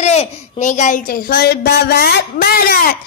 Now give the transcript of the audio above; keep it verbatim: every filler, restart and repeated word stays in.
நிகழ்ச்சி சொல்பவர் பரத்.